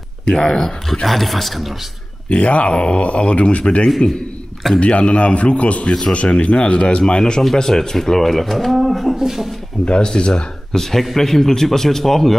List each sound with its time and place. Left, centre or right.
0.3 s a man's voice: centre
1.0 s speech: centre
2.2 s a man's voice: left; by 9.5 s centre
9.8 s a man's voice: left
10.7 s a man's voice: centre